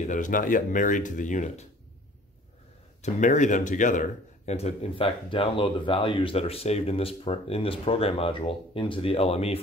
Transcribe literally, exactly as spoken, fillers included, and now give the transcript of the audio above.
That is not yet married to the unit. To marry them together and to, in fact, download the values that are saved in this, in this program module into the L M E.